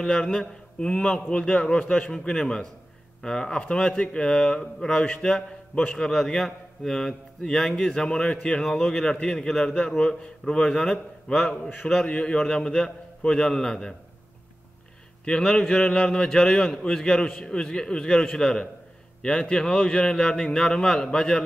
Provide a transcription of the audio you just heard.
Jarayonlarni umuman qo'lda rostlash mumkin emas. Avtomatik ravishda boshqariladigan yangi zamonaviy texnologiyalar, texnikalarda rivojlanib va shular yordamida foydalaniladi. Texnologik jarayonlarni va jarayon o'zgaruvchilari, ya'ni texnologik jarayonlarning normal.